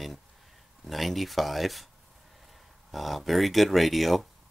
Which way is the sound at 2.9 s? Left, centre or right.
Centre.